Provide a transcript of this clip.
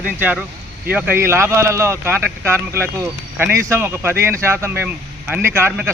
సాధించారు. ఈ లాభాలలో కాంట్రాక్ట్ కార్మికులకు కనీసం ఒక 15% మేము అన్ని కార్మిక.